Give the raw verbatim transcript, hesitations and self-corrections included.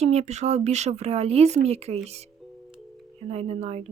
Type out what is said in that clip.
Потім я пішла більше в реалізм якийсь. Я навіть не найду.